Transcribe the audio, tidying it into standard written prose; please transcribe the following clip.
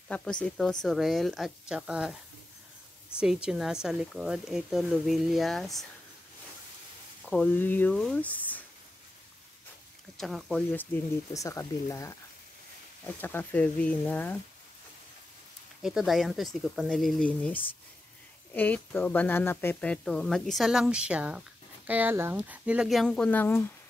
Tapos ito, sorrel at saka sage yung nasa likod. Ito, Lobelia, Coleus. At saka coleus din dito sa kabila. At saka Verbena. Ito, Dianthus, di ko pa nalilinis. Ito, banana pepper to. Mag-isa lang siya. Kaya lang, nilagyan ko ng